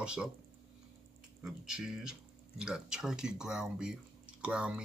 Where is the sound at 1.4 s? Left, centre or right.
Centre.